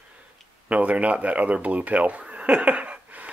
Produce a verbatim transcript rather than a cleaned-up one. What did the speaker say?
No, they're not that other blue pill.